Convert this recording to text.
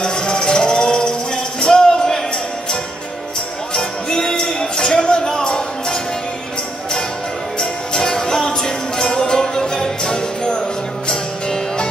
Cold wind blowing, leaves trembling on the tree. Don't you know that that good girl?